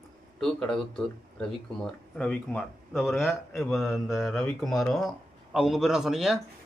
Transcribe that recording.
2 கடகத்தூர் ரவிக்குமார். ரவிக்குமார். இதை பாருங்க, இப்போ இந்த ரவிக்குமாரும் அவங்க பேர் என்ன சொன்னீங்க?